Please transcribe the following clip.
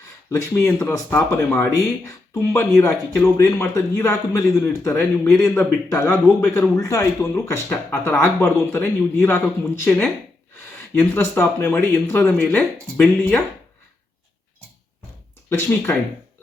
ಲಕ್ಷ್ಮೀ ಯಂತ್ರನ ಸ್ಥಾಪನೆ ಮಾಡಿ ತುಂಬ ನೀರು ಹಾಕಿ. ಕೆಲವೊಬ್ರು ಏನು ಮಾಡ್ತಾರೆ, ನೀರು ಹಾಕಿದ್ಮೇಲೆ ಇದನ್ನ ಇಡ್ತಾರೆ. ನೀವು ಮೇಲೆಯಿಂದ ಬಿಟ್ಟಾಗ ಅದು ಹೋಗ್ಬೇಕಾದ್ರೆ ಉಲ್ಟಾ ಆಯಿತು ಅಂದರೂ ಕಷ್ಟ. ಆ ಥರ ಆಗಬಾರ್ದು ಅಂತಲೇ ನೀವು ನೀರು ಹಾಕೋಕೆ ಮುಂಚೆನೇ ಯಂತ್ರ ಸ್ಥಾಪನೆ ಮಾಡಿ, ಯಂತ್ರದ ಮೇಲೆ ಬೆಳ್ಳಿಯ ಲಕ್ಷ್ಮೀ ಕಾಯಿನ್.